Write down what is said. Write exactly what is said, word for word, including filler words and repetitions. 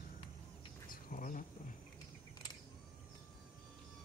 Khó lắm.